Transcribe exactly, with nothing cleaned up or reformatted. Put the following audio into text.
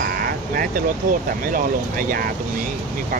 แม้จะลดโทษแต่ไม่รอลงอาญาตรงนี้มีความ